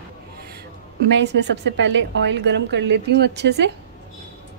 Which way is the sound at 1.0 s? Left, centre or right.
Right.